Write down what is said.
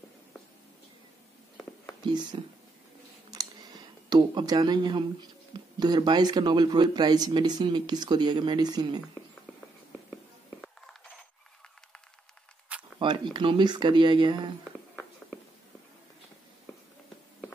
Piece. तो अब जानेंगे हम 2022 का Nobel prize medicine में किसको दिया गया, मेडिसिन में। और इकोनॉमिक्स का दिया गया है।